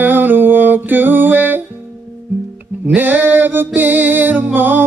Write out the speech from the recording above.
And walked away. Never been a moment.